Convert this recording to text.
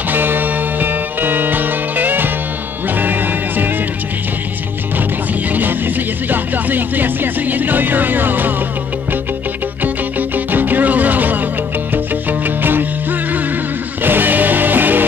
Right on, get your hands in your pockets, so you knew, so you thought, so you guessed, so you know you're alone. You're alone.